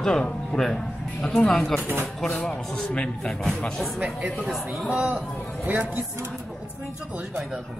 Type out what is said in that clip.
じゃあこれ、あとなんかこれはおすすめみたいのあります？おすすめ、ですね、今お焼きする、お作りにちょっとお時間いただくん。